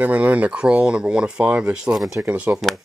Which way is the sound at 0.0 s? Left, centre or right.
Right.